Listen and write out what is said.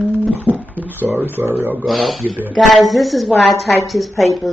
Sorry. I'll get there. Guys, this is why I typed his papers.